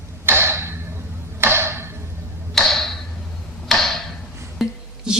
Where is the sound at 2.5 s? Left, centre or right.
Centre.